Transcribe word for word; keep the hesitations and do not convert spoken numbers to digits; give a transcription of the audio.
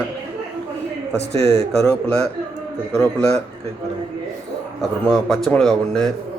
First கருவேப்பிலை, கொஞ்சம் கருவேப்பிலை, அப்புறமா பச்சை மிளகா ஒன்று.